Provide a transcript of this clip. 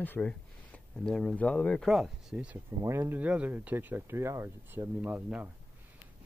This way, and then it runs all the way across. See, so from one end to the other, it takes like 3 hours at 70 miles an hour.